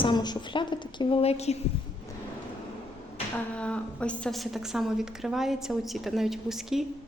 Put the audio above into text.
Само шуфляди такі великі. Ось це все так само відкривається, оці та навіть вузькі.